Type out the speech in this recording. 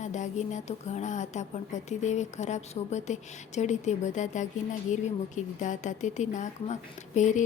દાગીના તો ઘણા હતા, પણ પતિદેવે ખરાબ સોબતે ચડી તે બધા દાગીના ગીરવે મૂકી દીધા હતા. તેથી નાકમાં પહેરેલી.